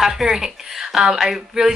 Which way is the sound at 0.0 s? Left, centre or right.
Centre.